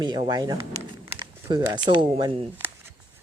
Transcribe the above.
มีเอาไว้เนาะ เผื่อโซ่มัน